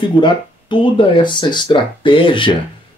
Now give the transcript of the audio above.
Configurar toda essa estratégia.